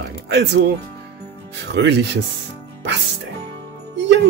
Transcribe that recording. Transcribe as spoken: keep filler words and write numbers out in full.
Also, fröhliches Basteln. Yay!